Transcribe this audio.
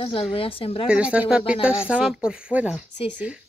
Las voy a sembrar. Pero estas papitas estaban por fuera. Sí, sí.